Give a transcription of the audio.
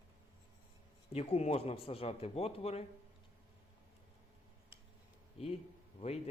Яку можна всаджати в отвори, і вийде.